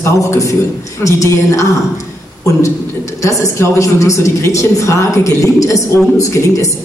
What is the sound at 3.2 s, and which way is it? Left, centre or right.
A woman's voice, left.